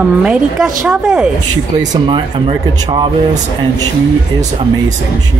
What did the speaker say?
America Chavez. She plays America Chavez, and she is amazing. She